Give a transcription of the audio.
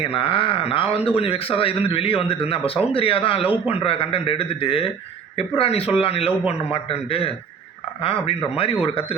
ஏன்னா நான் வந்து கொஞ்சம் வெக்ஸாக தான் இருந்துட்டு வெளியே வந்துட்டு இருந்தேன். அப்போ சௌந்தர்யா தான் லவ் பண்ணுற கண்டென்ட் எடுத்துகிட்டு எப்படா நீ சொல்லலாம் நீ லவ் பண்ண மாட்டேன்ட்டு அப்படின்ற மாதிரி ஒரு கற்று.